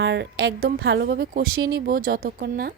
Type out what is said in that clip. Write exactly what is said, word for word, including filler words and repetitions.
আর একদম ভালোভাবে কষিয়ে নিব যতক্ষণ না।